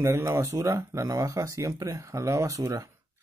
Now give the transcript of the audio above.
Poner en la basura, la navaja siempre a la basura.